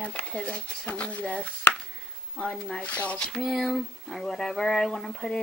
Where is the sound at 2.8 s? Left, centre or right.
Centre.